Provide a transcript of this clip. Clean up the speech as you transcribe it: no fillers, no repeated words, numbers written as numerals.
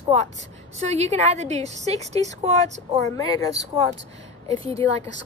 Squats. So you can either do 60 squats or a minute of squats if you do like a